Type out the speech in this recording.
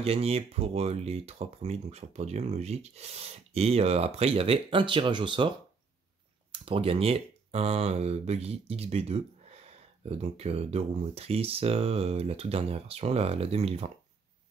Gagné pour les trois premiers, donc sur le podium, logique. Et après, il y avait un tirage au sort pour gagner un buggy XB2, donc deux roues motrices, la toute dernière version, la 2020.